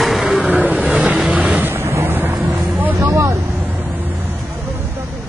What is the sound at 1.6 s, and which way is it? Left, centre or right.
Boat, right.